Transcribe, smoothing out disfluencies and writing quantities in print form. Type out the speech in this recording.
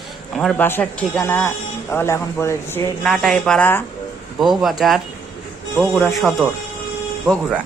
আমার বাসার ঠিকানা তাহলে এখন বলে দিচ্ছি, নাটাইপাড়া, বউবাজার, বগুড়া সদর, বগুড়া।